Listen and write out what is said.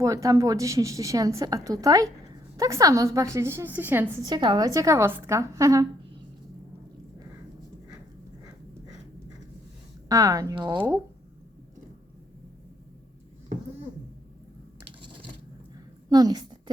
Tam było 10 tysięcy, a tutaj tak samo, zobaczcie, 10 tysięcy. Ciekawe, ciekawostka. Anioł. No niestety.